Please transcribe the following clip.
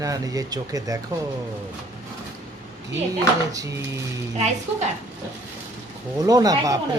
না, নিজের চোখে দেখো কি এনেছি। রাইস কুকার খোলো না, বাপরে।